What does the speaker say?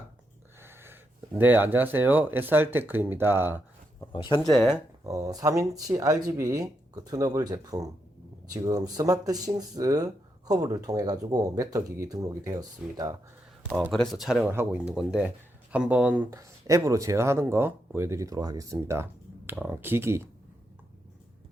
네, 안녕하세요. SR테크입니다. 현재 3인치 RGB tunable 제품 지금 SmartThings 허브를 통해 가지고 매터 기기 등록이 되었습니다. 그래서 촬영을 하고 있는 건데 한번 앱으로 제어하는 거 보여드리도록 하겠습니다. 기기.